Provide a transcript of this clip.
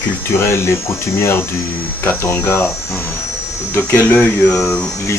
Culturelle et coutumière du Katanga, de quel œil?